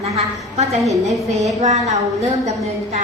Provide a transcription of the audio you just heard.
นะคะ ก็จะเห็นในเฟซว่าเราเริ่มดำเนินการ